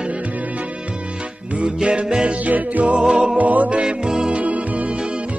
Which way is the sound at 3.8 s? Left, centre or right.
Right.